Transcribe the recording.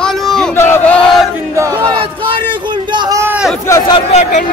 जिंदाबाद जिंदाबाद। गुंडा है उसका सर पर।